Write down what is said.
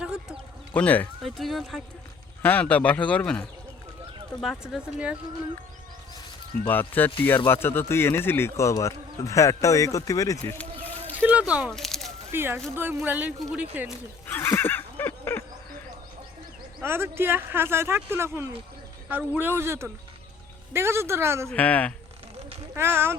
করতো। কোন জায়গায়? ওই তুই যখন থাকতে। হ্যাঁ, তা বাসা করবে না? তো বাচ্চা টাচ্চা নিয়ে আসবে কোনো? বাচ্চা টিয়ার বাচ্চা তো তুই এনেছিলি কবার, তা একটাও এ করতে পেরেছিস? ছিল তো আমার টিয়া, শুধু ওই মুরালির কুকুরই খেয়ে নিয়েছিল। আমার তো টিয়া খাঁচায় থাকতো না কোনদিন, আর উড়েও যেত না। দেখেছো তো রাত আছে? হ্যাঁ। হ্যাঁ, আমার।